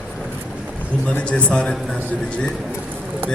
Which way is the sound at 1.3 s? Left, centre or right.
Centre.